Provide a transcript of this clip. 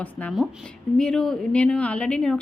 వస్తున్నాము. నేను ఆల్రెడీ నేను.